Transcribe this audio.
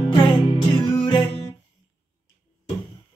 Bread today.